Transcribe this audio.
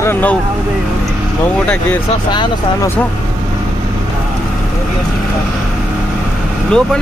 र नौवटा गियर छ, सानो सानो छ। लो पनि।